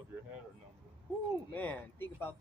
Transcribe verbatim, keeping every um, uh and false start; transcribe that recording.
Your head or number? Ooh, man, think about.